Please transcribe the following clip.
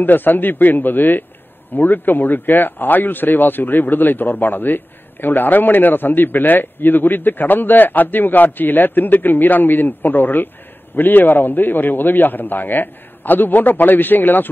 இந்த சந்திப்பு என்பது முழுக்க முழுக்க ஆயுள் சிறைவாசிகளுடைய விடுதலை தொடர்பானது. எங்களுடைய அரை மணி நேர சந்திப்பில் இது குறித்து கடந்த அதிமுக ஆட்சியில திண்டுக்கல் மீரான் மீதின் போன்றவர்கள் வெளியே வர வந்து இவர்கள் உதவியாக இருந்தாங்க. அது போன்ற பல விஷயங்களை எல்லாம்.